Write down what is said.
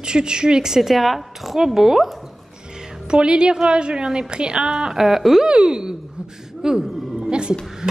Tutu, etc. Trop beau. Pour Lily Rose, je lui en ai pris un. Ouh, ouh, merci.